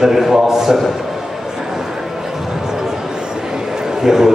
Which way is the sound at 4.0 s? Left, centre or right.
Centre.